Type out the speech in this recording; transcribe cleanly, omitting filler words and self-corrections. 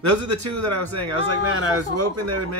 Those are the two that I was saying. I was like, man, I was hoping they would